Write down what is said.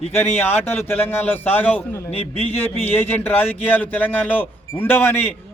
ఇక నీ ఆటలు తెలంగాణలో సాగవు, నీ బీజేపీ ఏజెంట్ రాజకీయాలు తెలంగాణలో ఉండవని.